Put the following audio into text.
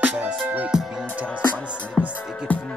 Fast break, Beantown's finest niggas, take it from.